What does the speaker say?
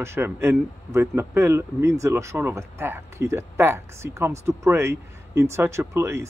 Hashem. And Vetnapel means a lashon of attack. He attacks. He comes to pray in such a place.